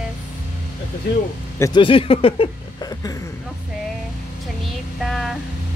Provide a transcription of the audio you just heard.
Excesivo. Esto sí. No sé, Chelita.